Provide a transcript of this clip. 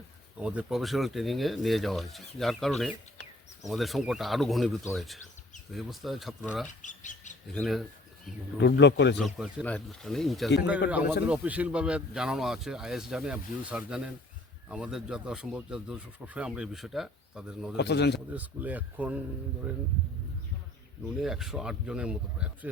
আমাদের প্রফেশনাল ট্রেনিংয়ে নিয়ে যাওয়া হয়েছে, যার কারণে আমাদের সংকটটা আরও ঘনীভূত হয়েছে। তো এই অবস্থায় ছাত্ররা এখানে রোড ব্লক করেছে। ব্লক করেছে না, হেডমাস্টার নেই, ইনচার্জ। আমাদের অফিসিয়ালভাবে জানানো আছে, আইএস জানে, বিইও স্যার জানেন। আমাদের যত সম্ভব সবসময় আমরা এই বিষয়টা তাদের নজর। কতজন? আমাদের স্কুলে এখন ধরেন নুনে 108 জনের মতো প্রায়।